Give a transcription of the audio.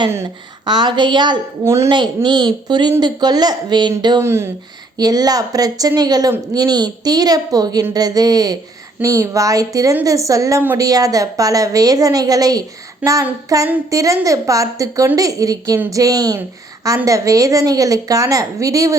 ஆகையால் உன்னை நீ புரிந்து கொள்ள வேண்டும். எல்லா பிரச்சனைகளும் இனி தீரப்போகின்றது. நீ வாய் திறந்து சொல்ல முடியாத பல வேதனைகளை நான் கண் திறந்து பார்த்து கொண்டு இருக்கின்றேன். அந்த வேதனைகளுக்கான விடிவு.